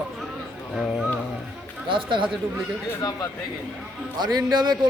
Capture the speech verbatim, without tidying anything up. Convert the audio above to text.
রাস্তাঘাটে ডুপ্লিকেট। আর ইন্ডিয়া।